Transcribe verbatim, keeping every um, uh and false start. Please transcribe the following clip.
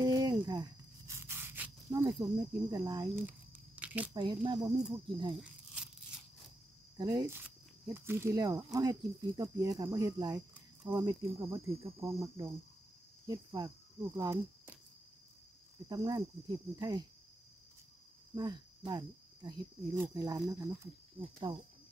งค่ะ น้องไม่สมแม่ติ๋มก็หลายอยู่ เฮ็ดไปเฮ็ดมาบ่มีผู้กินให้ ก็เลยเฮ็ดปีที่แล้วเอาเฮ็ดกินปีต่อปีนะคะบ่เฮ็ดหลายเพราะว่าแม่ติ๋มก็บ่ถือกับของมักดอง เฮ็ดฝากลูกหลาน ไปทำงานกรุงเทพกรุงไทย มาบ้านก็เฮ็ดให้ลูกให้หลานเนาะค่ะเนาะให้ลูกเต้า